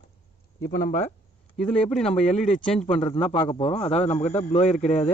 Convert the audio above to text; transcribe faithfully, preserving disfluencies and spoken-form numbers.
இப்போ நம்ம இதில் எப்படி நம்ம எல்இடி சேஞ்ச் பண்ணுறதுன்னு தான் பார்க்க போகிறோம். அதாவது நம்மக்கிட்ட ப்ளோயர் கிடையாது.